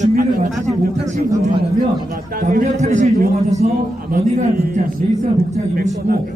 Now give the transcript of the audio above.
준비를 마치지 못하신 분들이라면 남녀 탈의실 이용하셔서 러닝할 복장, 레이스할 복장 입으시고.